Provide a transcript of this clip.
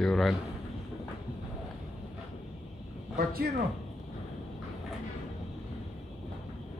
Февраль. Квартиру.